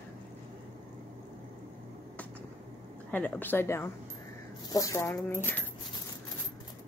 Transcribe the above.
Had it upside down. What's wrong with me?